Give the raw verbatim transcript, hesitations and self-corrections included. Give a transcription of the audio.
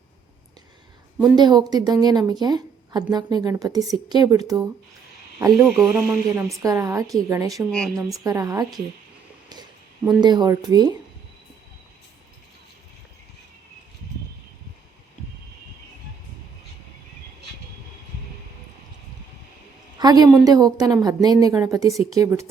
ಮುಂದೆ ಹೋಗ್ತಿದ್ದಂಗೆ ನಮಗೆ ಹದಿನಾಲ್ಕನೇ ಗಣಪತಿ ಸಿಕ್ಕೇ ಬಿಡ್ತು. ಅಲ್ಲೂ ಗೌರಮ್ಮಂಗೆ ನಮಸ್ಕಾರ ಹಾಕಿ, ಗಣೇಶಂಗೂ ಒಂದು ನಮಸ್ಕಾರ ಹಾಕಿ ಮುಂದೆ ಹೊರಟ್ವಿ. ಹಾಗೆ ಮುಂದೆ ಹೋಗ್ತಾ ನಮ್ಮ ಹದಿನೈದನೇ ಗಣಪತಿ ಸಿಕ್ಕೇ ಬಿಡ್ತು.